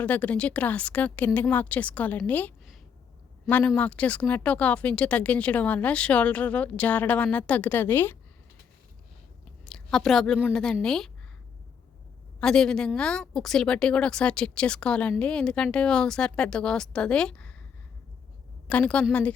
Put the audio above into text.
దగ్గర నుంచి క్రాస్గా కిందకి మార్క్ చేసుకోవాలండి. మనం మార్క్ చేసుకున్నట్టు ఒక హాఫ్ ఇంచు తగ్గించడం వల్ల షోల్డర్ జారడం అన్నది తగ్గుతుంది, ఆ ప్రాబ్లం ఉండదండి. అదేవిధంగా ఉక్సులు పట్టి కూడా ఒకసారి చెక్ చేసుకోవాలండి, ఎందుకంటే ఒకసారి పెద్దగా వస్తుంది, కానీ కొంతమందికి.